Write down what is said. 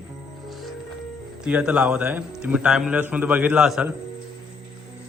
ती आता लावत आहे. तुम्ही टाइमलेसमध्ये बघितला असाल.